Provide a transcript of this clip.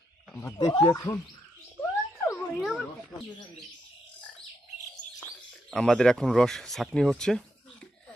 আমরা দেখি এখন আমাদের এখন রস ছাঁকনি হচ্ছে।